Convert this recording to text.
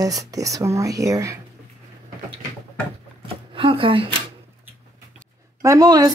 That's this one right here. Okay. Maimouna, it's